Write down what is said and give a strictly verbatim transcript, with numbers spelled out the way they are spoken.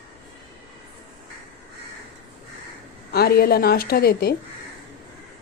आर्यला नाश्ता देते.